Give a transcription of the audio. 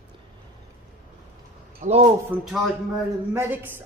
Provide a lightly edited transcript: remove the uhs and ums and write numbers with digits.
Hello from Taj Motomedics.